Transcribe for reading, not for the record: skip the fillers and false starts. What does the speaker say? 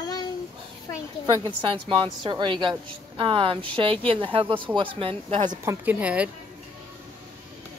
Frankenstein's Monster, or you got Shaggy and the Headless Horseman that has a pumpkin head.